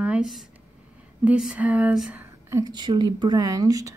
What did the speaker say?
Nice. This has actually branched.